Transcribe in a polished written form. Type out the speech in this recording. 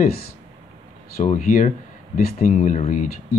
This. So here this thing will read.